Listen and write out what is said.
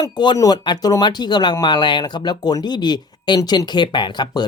โกนหนวดอัตโนมัติที่กำลังมาแรงนะครับ แล้วโกนดีดี N K8 ครับเปิด